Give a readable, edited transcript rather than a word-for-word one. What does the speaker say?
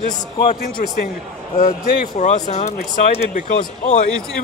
This is quite interesting day for us, and I'm excited because, oh, it